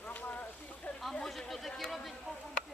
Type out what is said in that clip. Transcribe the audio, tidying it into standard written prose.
А може, то такі роблять.